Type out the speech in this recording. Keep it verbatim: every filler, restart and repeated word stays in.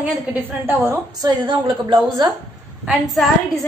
இதுக்கு டிஃப்ரெண்ட்டாக வரும். ஸோ இதுதான் உங்களுக்கு blouse and saree design.